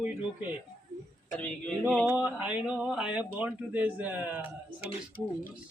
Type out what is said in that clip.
It okay. Sir, we I know I have gone to this some schools.